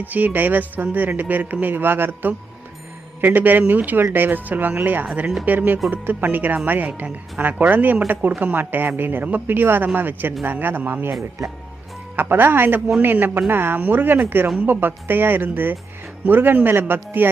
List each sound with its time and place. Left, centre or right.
0.0 s speech: right
11.2 s speech: right
12.1 s speech: right